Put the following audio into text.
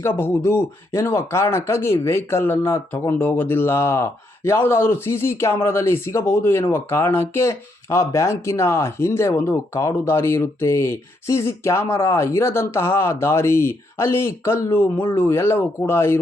ಸಿಗಬಹುದು ಎನ್ನುವ ಕಾರಣಕ್ಕಾಗಿ ವೆಹಿಕಲನ್ನು ತಗೊಂಡೋಗೋದಿಲ್ಲ. ಯಾವುದಾದ್ರೂ CC ಕ್ಯಾಮ್ರಾದಲ್ಲಿ ಸಿಗಬಹುದು ಎನ್ನುವ ಕಾರಣಕ್ಕೆ ಆ ಬ್ಯಾಂಕಿನ ಹಿಂದೆ ಒಂದು ಕಾಡು ದಾರಿ ಇರುತ್ತೆ. CC camera ಇರದಂತಹ ದಾರಿ, ಅಲ್ಲಿ ಕಲ್ಲು ಮುಳ್ಳು ಎಲ್ಲವೂ ಕೂಡ.